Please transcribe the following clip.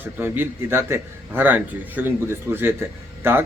Автомобіль і дати гарантію, що він буде служити так.